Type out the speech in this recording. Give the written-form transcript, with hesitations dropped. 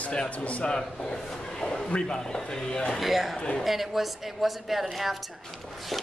Stats was rebounding. Yeah, and it wasn't bad at halftime.